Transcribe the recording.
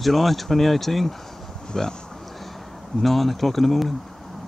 July 2018, about 9 o'clock in the morning.